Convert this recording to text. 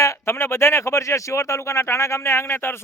તમને બધાને ખબર છે, શિહોર તાલુકાના ટાણા ગામને આંગણે.